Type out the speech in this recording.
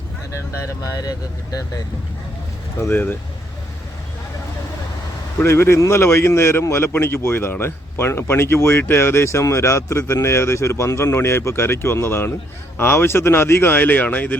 2000 3000 ഒക്കെ കിട്ടേണ്ടതല്ലേ. അതെ അതെ. ഇവിടെ ഇവർ ഇന്നലെ വൈകുന്നേരം വലപ്പണിക്ക് പോയതാണ്. പണിക്ക് പോയിട്ട് ഏകദേശം രാത്രി തന്നെ ഏകദേശം ഒരു 12 മണിയായപ്പോൾ കരയ്ക്ക് വന്നതാണ്. ആവശ്യത്തിനധികം അയലയാണ് ഇതിൽ.